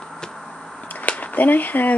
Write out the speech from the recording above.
Then I have